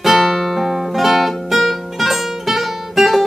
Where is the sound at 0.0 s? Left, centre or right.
Centre.